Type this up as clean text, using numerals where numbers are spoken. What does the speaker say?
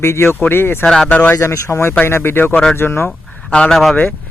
Video করি, এছাড়া otherwise আমি সময় পাই না ভিডিও করার জন্য আলাদাভাবে।